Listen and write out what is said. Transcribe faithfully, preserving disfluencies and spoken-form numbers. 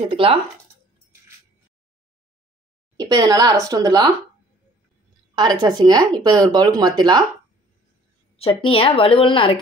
சேர்த்துக்கலாம். இப்போ இதை நல்லா அரைச்சிட்டு வந்துடலாம். அரைச்சாச்சுங்க. இப்போ இதை ஒரு பவுலுக்கு மாற்றிடலாம். சட்னியை வலுவலுன்னு அரைக்க.